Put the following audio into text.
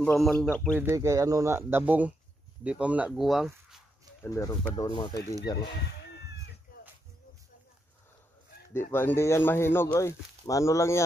Pa man na pwede kay ano na dabong, di pa man na guwang. Yan, meron pa doon mga kaibigan. No? Di pa, hindi yan mahinog oy. Mano lang yan.